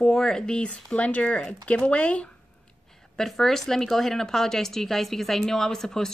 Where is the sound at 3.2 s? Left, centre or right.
Centre.